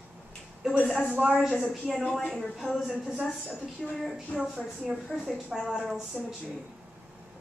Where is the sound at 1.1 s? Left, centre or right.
Right.